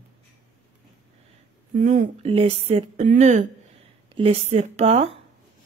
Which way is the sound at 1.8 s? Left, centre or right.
Right.